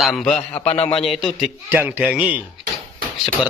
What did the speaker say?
Tambah apa namanya itu didangdangi seperti.